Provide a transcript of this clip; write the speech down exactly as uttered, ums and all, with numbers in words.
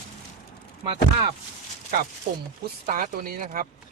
มาทาบ กับปุ่ม Push Start ตัวนี้นะครับ